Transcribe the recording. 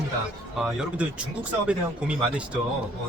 여러분들 중국 사업에 대한 고민 많으시죠?